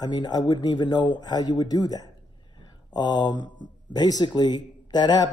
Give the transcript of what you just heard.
I mean, I wouldn't even know how you would do that. Basically, that happened.